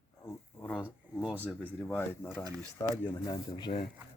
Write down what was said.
Лози визрівають на ранній стадії, гляньте, вже.